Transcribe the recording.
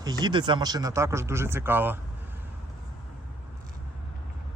Їде ця машина також дуже цікаво.